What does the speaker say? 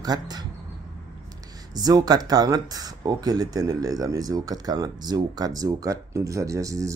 4 04 40, ok, l'Éternel les amis, 04 40 04 04, nous disons ça déjà, c'est.